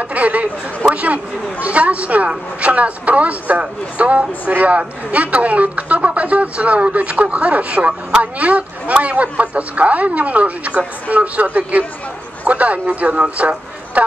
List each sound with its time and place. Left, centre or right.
0.0 s a man's voice: right